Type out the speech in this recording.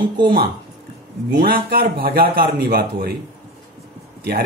અંકોમાં ગુણાકાર ભાગાકારની વાત હોય ત્યારે.